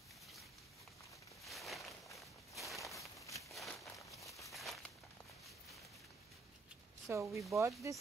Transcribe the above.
So we bought this.